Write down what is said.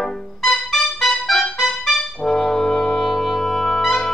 (no speech)